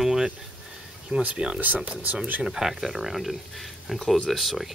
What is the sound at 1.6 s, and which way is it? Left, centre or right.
Speech, right.